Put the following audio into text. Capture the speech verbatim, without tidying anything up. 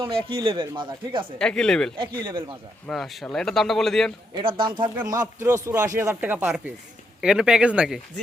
একই লেভেল মাজা, ঠিক আছে? একই লেভেল। একই লেভেল মাজা। মাশাআল্লাহ, এটার দামটা বলে দিয়েন। এটার দাম থাকবে মাত্র চুরাশি হাজার টাকা পার পিস। এখানে প্যাকেজ নাকি?